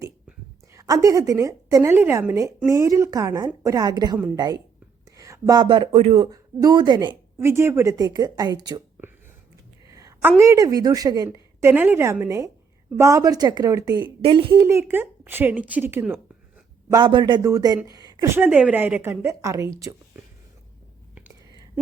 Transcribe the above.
അദ്ദേഹത്തിന് തെനാലിരാമനെ നേരിൽ കാണാൻ ഒരാഗ്രഹമുണ്ടായി. ബാബർ ഒരു ദൂതനെ വിജയപുരത്തേക്ക് അയച്ചു. അങ്ങയുടെ വിദൂഷകൻ തെനാലിരാമനെ ബാബർ ചക്രവർത്തി ഡൽഹിയിലേക്ക് ക്ഷണിച്ചിരിക്കുന്നു. ബാബറുടെ ദൂതൻ കൃഷ്ണദേവരായരെ കണ്ട് അറിയിച്ചു.